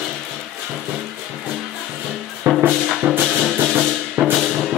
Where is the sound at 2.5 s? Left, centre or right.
Right.